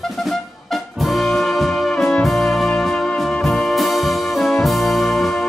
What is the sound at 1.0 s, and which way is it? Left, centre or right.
Music, centre.